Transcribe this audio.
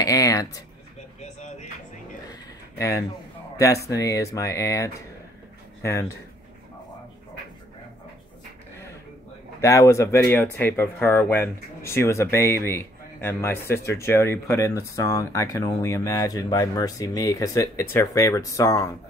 Aunt. And Destiny is my aunt. And that was a videotape of her when she was a baby. And my sister Jody put in the song I Can Only Imagine by MercyMe because it's her favorite song.